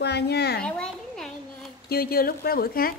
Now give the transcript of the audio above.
Qua nha. Mẹ qua cái này nè. Chưa chưa, lúc đó bữa khác.